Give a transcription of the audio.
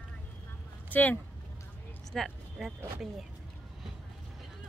Sin. It's not open yet.